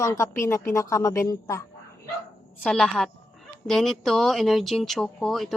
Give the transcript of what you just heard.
Ang kape na pinakamabenta sa lahat. Then ito, Energen Choco. Ito.